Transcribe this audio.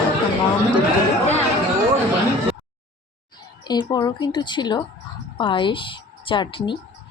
একদম নরম তুলতুলে। এরপরও কিন্তু ছিল পায়েস, চাটনি।